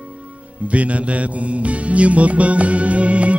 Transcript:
Vì nàng đẹp như một bông.